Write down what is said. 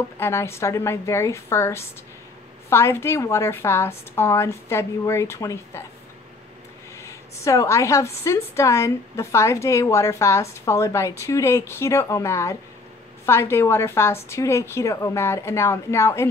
And I started my very first 5-day water fast on February 25th. So I have since done the 5-day water fast followed by a 2-day keto OMAD, 5-day water fast, 2-day keto OMAD, and now I'm now